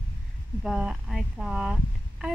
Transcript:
But I thought I